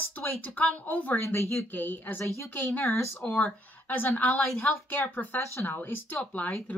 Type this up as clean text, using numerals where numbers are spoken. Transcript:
Best way to come over in the UK as a UK nurse or as an allied healthcare professional is to apply through